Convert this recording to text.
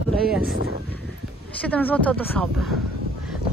Dobra, jest. 7 zł od osoby.